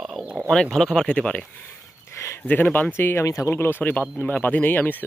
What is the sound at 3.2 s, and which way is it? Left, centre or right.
Speech, left.